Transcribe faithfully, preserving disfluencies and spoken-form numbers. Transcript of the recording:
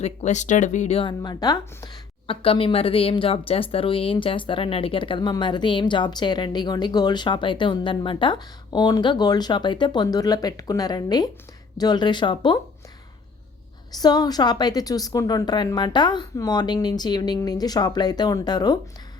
Requested video అనమాట. అక్క మీ మరిది ఏం జాబ్ చేస్తారు, ఏం చేస్తారని అడిగారు కదా. మా మరిది ఏం జాబ్ చేయరండి. ఇగోండి గోల్డ్ షాప్ అయితే ఉందన్నమాట. ఓన్గా గోల్డ్ షాప్ అయితే పొందూరులో పెట్టుకున్నారండి, jewellery shop. So shop అయితే చూసుకుంటుంటారు అనమాట. మార్నింగ్ నుంచి ఈవినింగ్ నుంచి షాప్లో అయితే ఉంటారు.